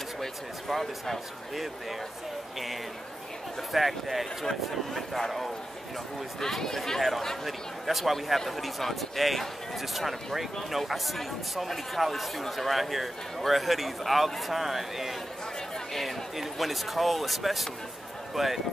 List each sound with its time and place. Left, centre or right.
0.2 s speech: centre
1.5 s speech: centre
3.7 s a man's voice: centre
15.9 s a sound: centre
16.3 s speech: centre